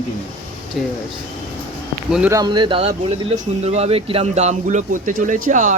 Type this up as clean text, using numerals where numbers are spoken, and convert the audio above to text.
ঠিক আছে বন্ধুরা, আমাদের দাদা বলে দিল সুন্দরভাবে কিরম দামগুলো পড়তে চলেছে। আর।